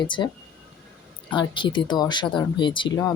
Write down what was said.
আর খেতে তো অসাধারণ হয়েছিল।